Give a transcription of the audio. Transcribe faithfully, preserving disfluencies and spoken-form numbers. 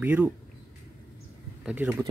Biru. Tadi rambutnya.